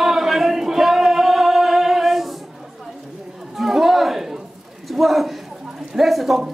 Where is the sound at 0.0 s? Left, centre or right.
Centre.